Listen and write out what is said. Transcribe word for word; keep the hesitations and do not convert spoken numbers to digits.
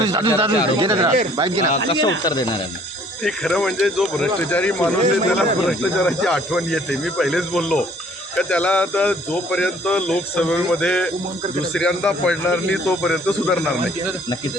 भ्रष्टाचाराचे आरोप केले. अ, कसं उत्तर देणार यांना? ते खरं म्हणजे जो भ्रष्टाचारी माणूस आहे त्याला भ्रष्टाचाराची आठवण येते. मी पहिलेच बोललो का त्याला आता जोपर्यंत लोकसभेमध्ये दुसऱ्यांदा पडणार नाही तोपर्यंत सुधारणार नाही. नक्कीच.